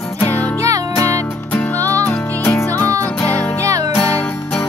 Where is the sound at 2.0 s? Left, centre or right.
Left.